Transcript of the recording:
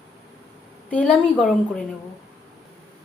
তেল আমি গরম করে নেব।